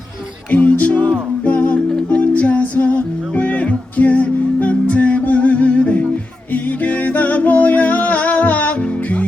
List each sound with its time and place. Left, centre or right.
0.5 s music: left
6.5 s music: left